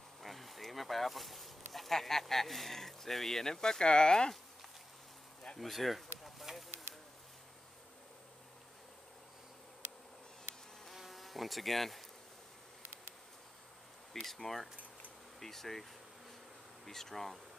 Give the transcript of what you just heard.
Bueno, sígueme para allá porque se vienen para acá. Let me see here. Once again, be smart, be safe, be strong.